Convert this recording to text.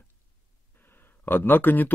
Однако не